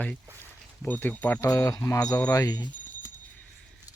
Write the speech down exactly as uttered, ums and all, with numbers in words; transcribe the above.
आहे. बहुतेक पाटा माझावर आहे.